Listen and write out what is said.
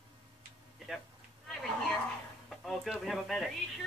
Yep. Siren here. Oh, good, we have a medic.